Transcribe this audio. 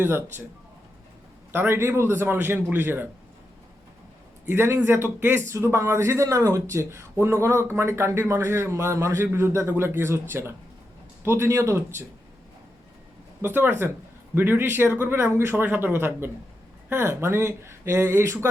যাচ্ছে। তারা এটাই বলতেছে মালয়েশিয়ান পুলিশেরা। ইদানিং যে এত কেস শুধু বাংলাদেশিদের নামে হচ্ছে, অন্য কোনো মানে কান্ট্রির মানুষের বিরুদ্ধে এতগুলো কেস হচ্ছে না, প্রতিনিয়ত হচ্ছে। বুঝতে পারছেন? ভিডিওটি শেয়ার করবেন এমনকি সবাই সতর্ক থাকবেন। হ্যাঁ, মানে এই সুকা।